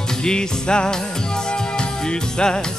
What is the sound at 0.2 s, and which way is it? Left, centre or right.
Music, left.